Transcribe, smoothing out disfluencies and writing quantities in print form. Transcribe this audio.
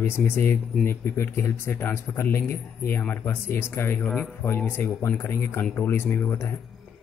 इसमें से पिपेट की हेल्प से ट्रांसफ़र कर लेंगे। ये हमारे पास ये इसका होगी, फॉइल में से ओपन करेंगे, कंट्रोल इसमें भी होता है।